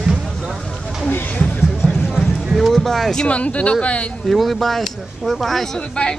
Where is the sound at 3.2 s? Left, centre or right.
Left.